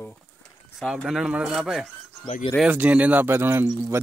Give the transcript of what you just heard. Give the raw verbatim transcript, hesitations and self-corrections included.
साफ डंडन मरना पे, बाकी रेस जियां ॾींदा पे।